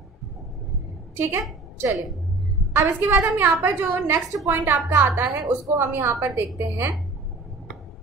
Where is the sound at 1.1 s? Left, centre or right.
Right.